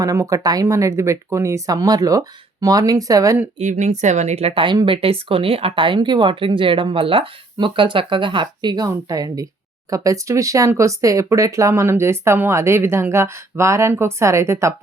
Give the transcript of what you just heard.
మనం ఒక టైం అనేది పెట్టుకొని సమ్మర్లో మార్నింగ్ 7, ఈవినింగ్ 7 ఇట్లా టైం పెట్టేసుకొని ఆ టైంకి వాటరింగ్ చేయడం వల్ల మొక్కలు చక్కగా హ్యాపీగా ఉంటాయండి. ఇక పెస్ట్ విషయానికొస్తే ఎప్పుడెట్లా మనం చేస్తామో అదే విధంగా వారానికి ఒకసారి అయితే.